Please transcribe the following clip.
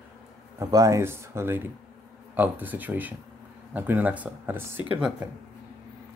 Advised her lady of the situation. And Queen Alexa had a secret weapon.